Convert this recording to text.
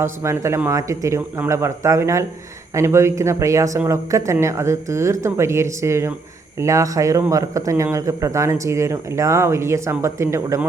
സുബ്ഹാനഹു വ തആല മാറ്റിത്തരും. നമ്മളെ ഭർത്താവിനാൽ അനുഭവിക്കുന്ന പ്രയാസങ്ങളൊക്കെ തന്നെ അത് തീർത്തും പരിഹരിച്ചു തരും. എല്ലാ ഖൈറും ബർക്കത്തും ഞങ്ങൾക്ക് പ്രദാനം ചെയ്തു തരും. എല്ലാ വലിയ സമ്പത്തിന്റെ ഉടമ.